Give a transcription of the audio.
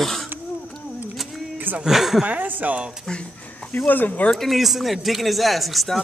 Because I'm working my ass off. He wasn't working. He was sitting there digging his ass. He stopped.